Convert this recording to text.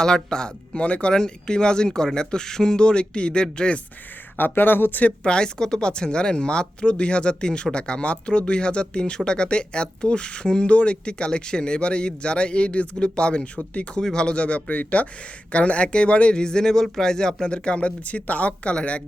কালারটা মনে করেন, একটু ইমাজিন করেন, এত সুন্দর একটি ঈদের ড্রেস আপনারা হচ্ছে প্রাইস কত পাচ্ছেন জানেন? মাত্র 2300 টাকা। মাত্র 2300 টাকাতে এত সুন্দর একটি কালেকশন। এবারে ঈদ যারা এই ড্রেসগুলো পাবেন সত্যি খুবই ভালো যাবে আপনার এটা, কারণ একেবারে রিজনেবল প্রাইসে আপনাদেরকে আমরা দিচ্ছি। তাও কালার।